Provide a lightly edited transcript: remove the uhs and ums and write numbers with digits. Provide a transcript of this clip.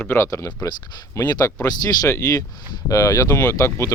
Карбюраторний вприск. Мені так простіше і я думаю, так буде.